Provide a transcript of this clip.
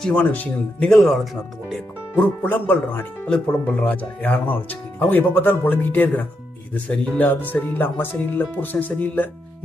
பாசிட்டிவான விஷயங்கள் நிகழ்காலத்தில் நடந்து கொண்டே இருக்கும். ஒரு புலம்பல் ராணி அல்லது புலம்பல் ராஜா யாருன்னா வச்சுக்கோங்க, அவங்க எப்ப பார்த்தாலும் புலம்பிக்கிட்டே இருக்கிறாங்க. இது சரியில்லை, அது சரியில்லை, அவன் சரியில்லை, புருஷன் சரியில்லை.